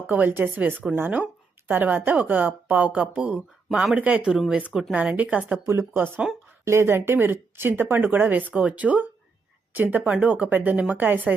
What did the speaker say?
ఒక వలిచేసి వేసుకున్నాను. తర్వాత ఒక పావు కప్పు మామిడికాయ తురుము వేసుకుంటున్నానండి, కాస్త పులుపు కోసం. లేదంటే మీరు చింతపండు కూడా వేసుకోవచ్చు. చింతపండు ఒక పెద్ద నిమ్మకాయ సైజు.